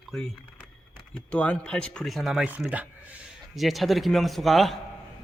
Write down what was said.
거의 이 또한 80% 이상 남아 있습니다. 이제 차돌이 김명수가.